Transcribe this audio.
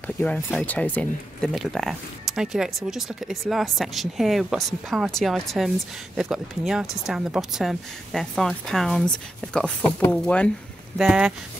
Put your own photos in the middle there. Okay, so we'll just look at this last section here. We've got some party items. They've got the piñatas down the bottom. They're £5. They've got a football one there.